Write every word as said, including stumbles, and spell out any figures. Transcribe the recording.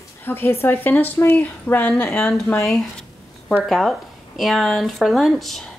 Okay, so I finished my run and my workout, and for lunch,